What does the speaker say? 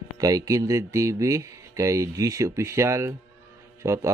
Kay Kindred TV, kay GC Official, shout out.